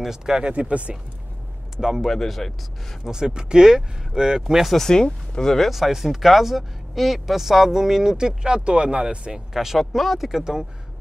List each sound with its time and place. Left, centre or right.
0.0 s speech: centre
0.5 s speech: right
1.8 s speech: centre
2.0 s speech: centre
3.1 s speech: centre
4.7 s speech: centre
5.7 s speech: centre
9.5 s speech: centre